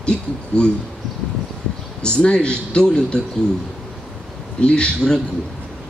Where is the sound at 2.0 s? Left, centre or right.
Left.